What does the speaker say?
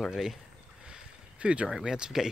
Really. Food's alright, we had spaghetti.